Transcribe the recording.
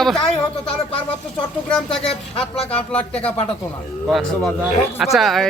তাই হতো তাহলে পার্বত্য চট্টগ্রাম থেকে 7 লাখ 8 লাখ টাকা পাঠাতো না। কক্সবাজার। আচ্ছা।